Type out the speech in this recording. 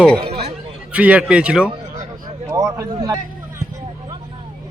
Free head পেয়েছিল।